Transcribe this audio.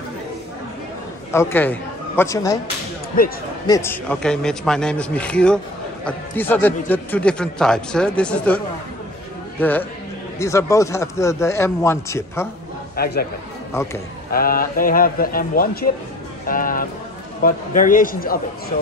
Okay, what's your name? Mitch. Mitch. Okay, Mitch, my name is Michiel. These are the two different types. Huh? This is the these are both have the M1 chip, huh? Exactly. Okay. They have the M1 chip, but variations of it. So.